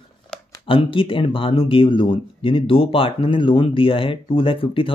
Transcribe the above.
Ankit and Bhanu gave loan, यानी दो partner ने लोन दिया है 2,50,000।